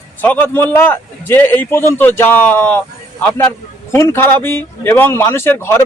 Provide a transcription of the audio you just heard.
শওকত মোল্লা যে এই পর্যন্ত যা আপনার খুন খারাপি এবং মানুষের ঘর।